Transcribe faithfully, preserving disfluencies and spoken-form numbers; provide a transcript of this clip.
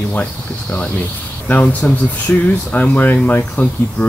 White pocket square like me. Now in terms of shoes, I'm wearing my clunky